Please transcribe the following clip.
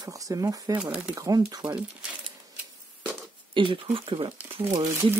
Forcément faire, voilà, des grandes toiles. Et je trouve que voilà, pour débuter.